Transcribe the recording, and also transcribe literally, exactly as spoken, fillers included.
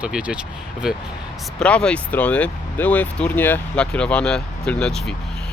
To wiedzieć wy. Z prawej strony były wtórnie lakierowane tylne drzwi.